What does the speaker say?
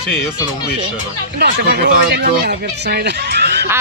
Sì, io sono un Witcher. No, te facevo vedere la mia personalità.